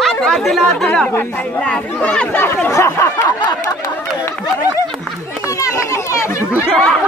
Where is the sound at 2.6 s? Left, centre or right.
Left.